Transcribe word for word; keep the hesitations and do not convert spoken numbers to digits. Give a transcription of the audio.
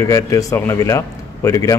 Carrot സ്വർണ്ണവില ഒരു gram.